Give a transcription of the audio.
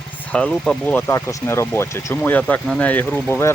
Халупа була також неробоча. Чому я так на неї грубо?